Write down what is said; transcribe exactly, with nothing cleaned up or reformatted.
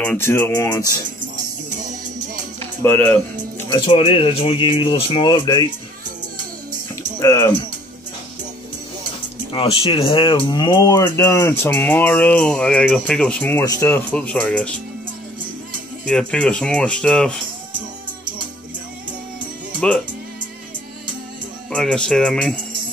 Doing two at once. But uh, that's what it is. I just want to give you a little small update. Um, I should have more done tomorrow. I gotta go pick up some more stuff. Oops, sorry guys. Yeah, pick up some more stuff. But like I said, I mean,